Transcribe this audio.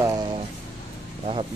Hợp.